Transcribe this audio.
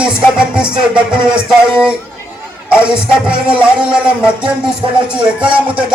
ఇసుక పంపిస్తే డబ్బులు వస్తాయి. ఆ ఇసుక పోయిన లారీలలో మద్యం తీసుకొని వచ్చి ఎక్కడ అమ్మితే?